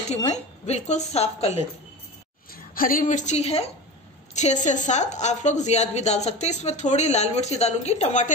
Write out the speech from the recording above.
मैं बिल्कुल साफ कर लेती हूँ। हरी मिर्ची है 6 से 7, आप लोग ज़्यादा भी डाल सकते हैं। इसमें थोड़ी लाल मिर्ची डालूंगी। टमाटर।